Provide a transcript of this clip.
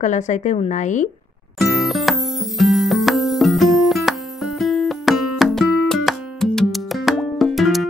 Colours అయితే ఉన్నాయి.